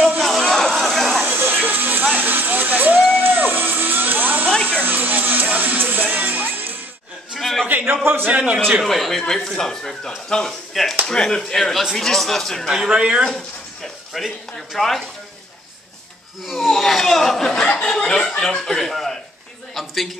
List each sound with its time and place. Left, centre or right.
0.2 s a sound: centre
1.2 s music: right
7.3 s a sound: centre
8.0 s a man's voice: right
8.3 s a man's voice: right
8.8 s speech: centre
12.6 s speech: centre
14.1 s speech: centre
16.4 s a man's voice: centre